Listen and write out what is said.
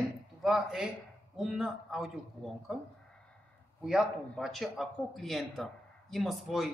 Това е умна аудиоколонка, която обаче, ако клиента има свой